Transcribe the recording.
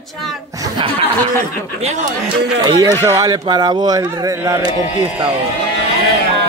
Y eso vale para vos la reconquista, vos.